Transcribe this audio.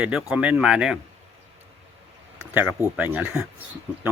เดี๋ยวคอมเมนต์มาเนี่ย แต่ก็พูดไปงั้น